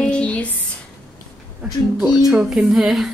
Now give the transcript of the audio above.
Drinkies. Talking here.